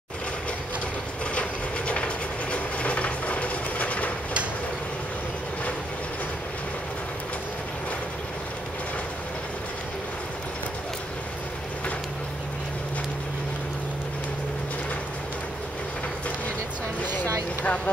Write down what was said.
Hier, dit zijn de Nee, die gaat wel.